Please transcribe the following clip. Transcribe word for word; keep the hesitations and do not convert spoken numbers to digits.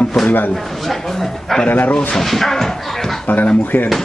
Campo rival, para la rosa, para la mujer.